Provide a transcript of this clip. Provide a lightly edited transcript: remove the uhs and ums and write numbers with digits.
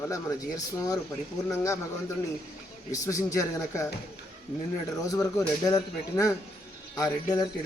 వల్ల మన జీయర్ స్వామి వారు పరిపూర్ణంగా భగవంతుడిని విశ్వసించారు కనుక నిన్నటి రోజు వరకు రెడ్ అలర్ట్ పెట్టినా ఆ రెడ్ అలర్ట్.